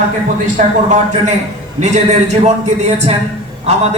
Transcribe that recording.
প্রতিষ্ঠা করবার জন্য নিজেদের জীবনকে দিয়েছেন। আমাদের।